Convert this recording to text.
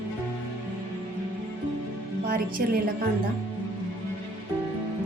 बारीक चिरलेला कांदा.